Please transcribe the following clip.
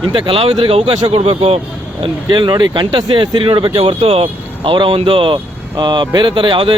ಇಂಥ ಕಲಾವಿದರಿಗೆ ಅವಕಾಶ ಕೊಡಬೇಕು. ಕೇಳಿ ನೋಡಿ, ಕಂಠ ಸಿರಿ ನೋಡಬೇಕೆ ಹೊರತು ಅವರ ಒಂದು ಬೇರೆ ಥರ ಯಾವುದೇ.